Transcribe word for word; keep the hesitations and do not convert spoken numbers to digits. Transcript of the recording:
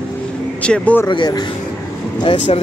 Che Burger. Debe ser.